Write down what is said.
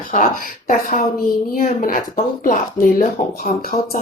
คะแต่คราวนี้เนี่ยมันอาจจะต้องปรับในเรื่องของความเข้าใจ